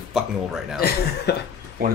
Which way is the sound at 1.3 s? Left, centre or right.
Left.